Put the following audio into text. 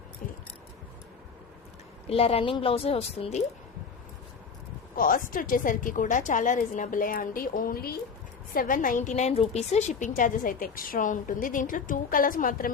ఇలా రన్నింగ్ బ్లౌజే వస్తుంది. కాస్ట్ వచ్చేసరికి కూడా చాలా రీజనబులే అండి. Only 799 rupees. Shipping charges అయితే ఎక్స్ట్రా ఉంటుంది. దీంట్లో టూ కలర్స్ మాత్రమే.